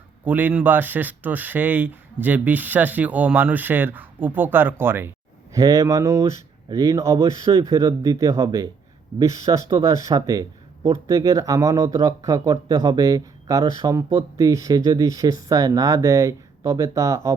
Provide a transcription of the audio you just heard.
কুলীন বা শ্রেষ্ঠ সেই যে বিশ্বাসী ও মানুষের উপকার করে। হে মানুষ, ঋণ অবশ্যই ফেরত দিতে হবে বিশ্বস্ততার সাথে। প্রত্যেকের আমানত রক্ষা করতে হবে। কারো সম্পত্তি সে যদি স্বেচ্ছায় না দেয় তবে তা।